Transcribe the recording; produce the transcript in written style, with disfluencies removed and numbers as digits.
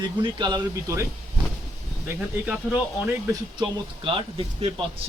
বেগুনি কালারের ভিতরে দেখেন, এই কাঁথাটাও অনেক বেশি চমৎকার দেখতে পাচ্ছি।